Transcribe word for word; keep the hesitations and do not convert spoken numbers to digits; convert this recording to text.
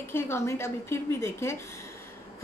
देखें कमेंट, अभी फिर भी देखें।